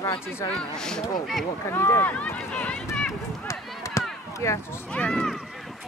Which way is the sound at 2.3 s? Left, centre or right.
Left.